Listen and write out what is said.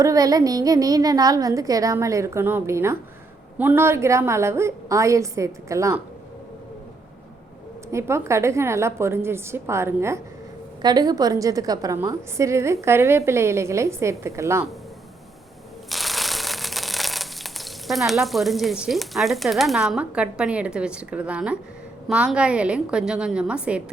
ஒருவேளை நீங்கள் நீண்ட நாள் கெடாமல் இருக்கணும் அப்படின்னா 300 கிராம் அளவு ஆயில் சேர்த்துக்கலாம். இப்போ கடுகு நல்லா பொரிஞ்சிருச்சு பாருங்கள். கடுகு பொரிஞ்சதுக்கப்புறமா சிறிது கருவேப்பிலை இலைகளை சேர்த்துக்கலாம். இப்போ நல்லா பொரிஞ்சிருச்சு. அடுத்ததாக நாம் கட் பண்ணி எடுத்து வச்சுருக்கிறதான மாங்காய் இலையும் கொஞ்சம் கொஞ்சமாக சேர்த்து.